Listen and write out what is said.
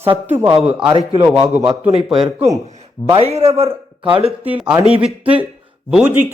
சத்து மாவு அரை கிலோ வாங்கும் அத்துணை பேருக்கும் பைரவர் கழுத்தில் அணிவித்து பூஜிக்க.